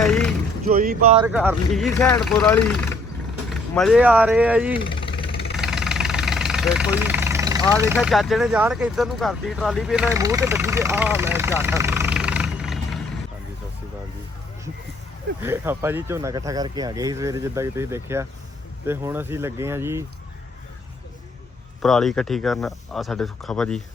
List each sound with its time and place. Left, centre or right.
0.0 s vehicle: centre
0.7 s speech: right
1.2 s speech: centre
5.5 s vehicle: centre
7.8 s speech: centre
15.4 s speech: centre
21.8 s speech: centre